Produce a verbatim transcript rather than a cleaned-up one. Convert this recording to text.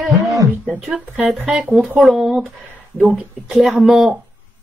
d'une nature très très contrôlante. Donc clairement,